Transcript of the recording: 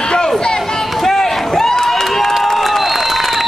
Go!